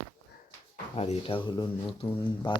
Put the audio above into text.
আর এটা হলো নতুন।